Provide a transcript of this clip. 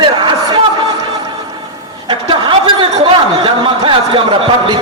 আসমত, একটা হাফেজে কোরআন যার মাথায় আজকে আমরা পাগড়ি।